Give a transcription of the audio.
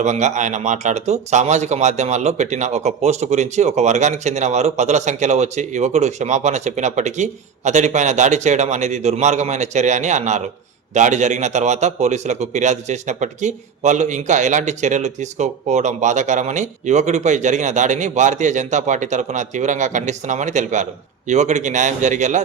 సందర్భంగా ఆయన మాట్లాడుతూ, సామాజిక మాధ్యమాల్లో పెట్టిన ఒక పోస్టు గురించి ఒక వర్గానికి చెందిన వారు పదుల సంఖ్యలో వచ్చి యువకుడు క్షమాపణ చెప్పినప్పటికీ అతడిపైన దాడి చేయడం అనేది దుర్మార్గమైన చర్య అని అన్నారు. దాడి జరిగిన తర్వాత పోలీసులకు ఫిర్యాదు చేసినప్పటికీ వాళ్ళు ఇంకా ఎలాంటి చర్యలు తీసుకోకపోవడం బాధాకరమని, యువకుడిపై జరిగిన దాడిని భారతీయ జనతా పార్టీ తరఫున తీవ్రంగా ఖండిస్తున్నామని తెలిపారు. యువకుడికి న్యాయం జరిగేలా.